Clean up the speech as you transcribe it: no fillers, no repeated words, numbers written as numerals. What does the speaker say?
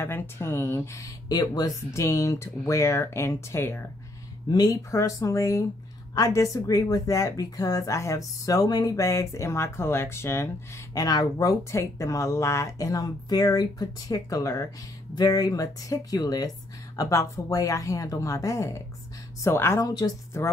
17, it was deemed wear and tear. Me personally, I disagree with that because I have so many bags in my collection and I rotate them a lot, and I'm very particular, very meticulous about the way I handle my bags. So I don't just throw